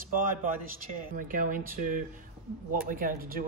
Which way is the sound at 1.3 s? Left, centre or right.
Right.